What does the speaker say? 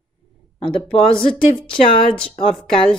Now the positive charge of